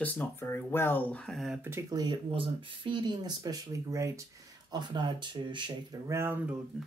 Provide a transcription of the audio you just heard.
Just not very well. Particularly it wasn't feeding especially great. Often I had to shake it around or